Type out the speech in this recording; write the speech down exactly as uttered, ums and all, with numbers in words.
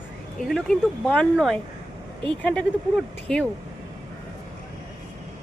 এগুলো কিন্তু বান নয়, এইখানটা কিন্তু পুরো ঢেউ।